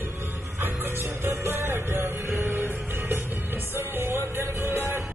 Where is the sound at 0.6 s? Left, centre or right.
Right.